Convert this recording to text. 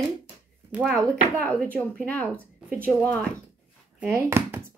Wow, look at that, they're jumping out for July. Okay.